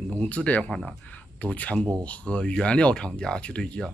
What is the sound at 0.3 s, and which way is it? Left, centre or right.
Speech, left.